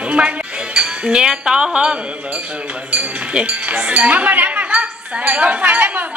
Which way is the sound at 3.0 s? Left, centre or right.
Right.